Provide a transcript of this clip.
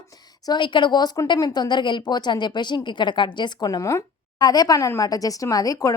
So ఇక్కడ కోసుకుంటే మేము తొందరగా వెళ్ళిపోవచ్చు అని చెప్పేసి ఇంక ఇక్కడ కట్ చేసుకున్నాము. అదే పని అనమాట జస్ట్ మాది.